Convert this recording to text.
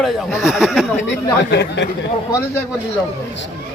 কলেজে একবার নিয়ে যাবো।